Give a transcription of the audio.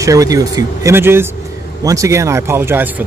Share with you a few images. Once again, I apologize for